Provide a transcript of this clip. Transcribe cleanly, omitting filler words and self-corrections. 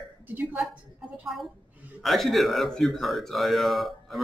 Did you collect as a child? I actually did. I had a few cards. I